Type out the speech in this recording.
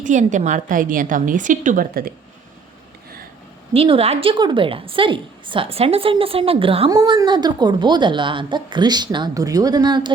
ರೀತಿಯಂತೆ ಮಾಡ್ತಾ ಇದೀಯ ಅಂತ ಅವನಿಗೆ ಸಿಟ್ಟು ಬರ್ತದೆ. ನೀನು ರಾಜ್ಯ ಕೊಡಬೇಡ ಸರಿ, ಸಣ್ಣ ಸಣ್ಣ ಸಣ್ಣ ಗ್ರಾಮವನ್ನಾದರೂ ಕೊಡ್ಬೋದಲ್ಲ ಅಂತ ಕೃಷ್ಣ ದುರ್ಯೋಧನ ಹತ್ರ.